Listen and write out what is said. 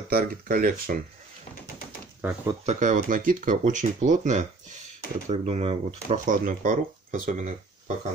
Target Collection. Так, вот такая вот накидка, очень плотная. Я так думаю, вот в прохладную пару, особенно пока.